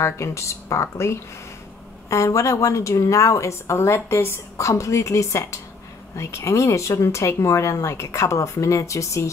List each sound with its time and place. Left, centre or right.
0.0 s speech: left
4.6 s speech: left